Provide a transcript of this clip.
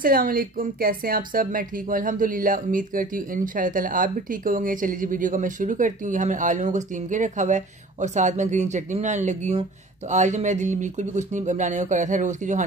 अस्सलाम वालेकुम, कैसे हैं आप सब? मैं ठीक हूँ अल्हम्दुलिल्लाह। उम्मीद करती हूँ इंशाअल्लाह ताला आप भी ठीक होंगे। चलिए जी वीडियो को मैं शुरू करती हूँ। यहाँ मैं आलूओं को स्टीम के रखा हुआ है और साथ में ग्रीन चटनी बनाने लगी हूँ। तो आज मेरा दिल बिल्कुल भी कुछ नहीं बनाने को कर रहा था। रोज़ की जो।